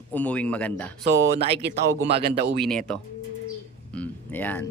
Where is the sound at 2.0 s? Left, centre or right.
Right.